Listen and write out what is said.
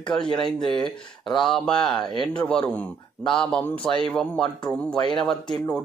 இணைந்து ராம என்று வரும் நாமம் சைவம் மற்றும் வைணவத்தின்.